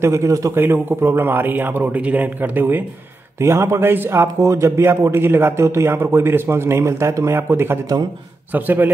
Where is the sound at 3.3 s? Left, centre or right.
Right.